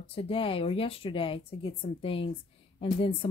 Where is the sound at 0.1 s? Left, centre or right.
Left.